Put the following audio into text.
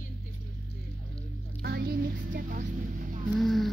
Linux.